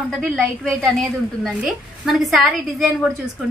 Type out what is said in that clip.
ఉంటుంది, light weight అనేది ఉంటుందండి. మనకి శారీ డిజైన్ కూడా చూసుకుంటే.